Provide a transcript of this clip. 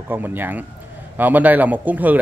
Con mình nhận. Bên đây là một cuốn thư.